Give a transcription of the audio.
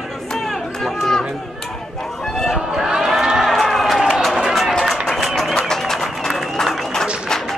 Blocked in the wind.